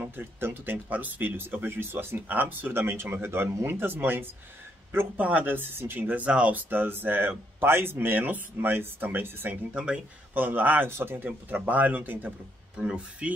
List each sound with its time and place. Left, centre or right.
0.0 s speech: right
6.7 s speech: right
10.9 s speech: right
11.2 s speech: right
12.7 s speech: centre